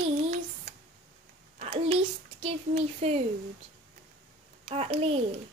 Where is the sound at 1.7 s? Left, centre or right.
Right.